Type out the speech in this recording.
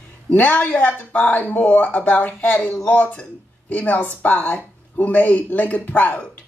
Now you have to find more about Hattie Lawton, female spy who made Lincoln proud.